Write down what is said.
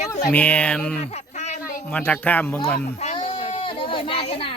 แม่น มาทักทามเบิ่งก่อน เออ เดี๋ยวมาขนาด